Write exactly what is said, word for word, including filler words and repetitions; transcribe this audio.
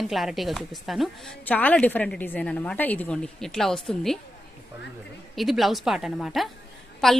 క్లారిటీగా చూపిస్తాను. చాలా డిఫరెంట్ డిజైన్ అనమాట. ఇదిగోండి, ఇట్లా వస్తుంది. ఇది బ్లౌజ్ పార్ట్ అనమాట. పళ్ళు.